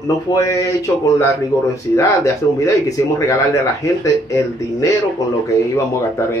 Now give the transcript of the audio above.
No fue hecho con la rigurosidad de hacer un video y quisimos regalarle a la gente el dinero con lo que íbamos a gastar.